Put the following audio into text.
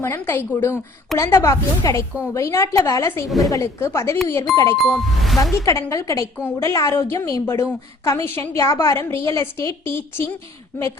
திருமணம் கைகூடும். குழந்தை பாக்கியம் கிடைக்கும். வெளிநாட்டுல வேலை செய்பவர்களுக்கு பதவி உயர்வு கிடைக்கும். வங்கி கடன்கள் கிடைக்கும். உடல் ஆரோக்கியம் மேம்படும். கமிஷன் வியாபாரம், real estate, teaching,